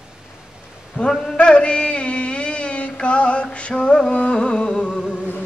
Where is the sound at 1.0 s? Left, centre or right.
Centre.